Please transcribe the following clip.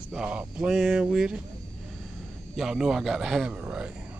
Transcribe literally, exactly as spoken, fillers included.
Start playing with it. Y'all know I gotta have it right.